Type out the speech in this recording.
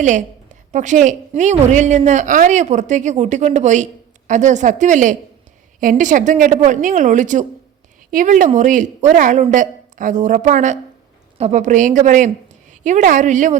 അല്ലേ? പക്ഷേ നീ മുറിയിൽ നിന്ന് ആരെയോ പുറത്തേക്ക് കൂട്ടിക്കൊണ്ടുപോയി, അത് സത്യമല്ലേ? എന്റെ ശബ്ദം കേട്ടപ്പോൾ നിങ്ങൾ ഒളിച്ചു. ഇവളുടെ മുറിയിൽ ഒരാളുണ്ട്, അത് ഉറപ്പാണ്. അപ്പോൾ പ്രിയങ്ക പറയും, ഇവിടെ ആരുമില്ല.